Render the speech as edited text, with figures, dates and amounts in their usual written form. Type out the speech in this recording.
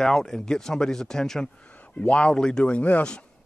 Out and get somebody's attention wildly doing this.